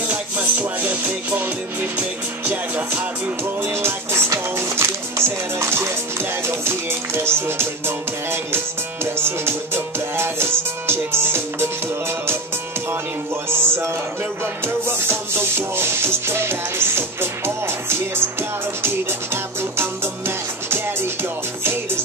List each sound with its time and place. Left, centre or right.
0.1 s music: right
13.5 s music: right